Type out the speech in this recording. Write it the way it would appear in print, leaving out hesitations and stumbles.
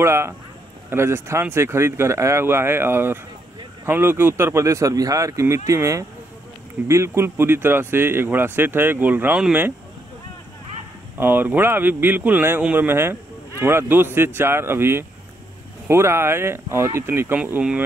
घोड़ा राजस्थान से खरीद कर आया हुआ है और हम लोग के उत्तर प्रदेश और बिहार की मिट्टी में बिल्कुल पूरी तरह से ये घोड़ा सेट है गोल राउंड में। और घोड़ा अभी बिल्कुल नए उम्र में है, घोड़ा 2 से 4 अभी हो रहा है और इतनी कम उम्र।